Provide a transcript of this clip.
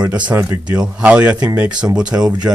That's not a big deal. Holly, I think, makes some Bowtie Overdrive.